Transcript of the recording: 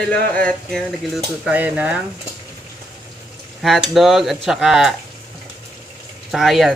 Hello, at ngayon nagluluto tayo ng hotdog at saka yan.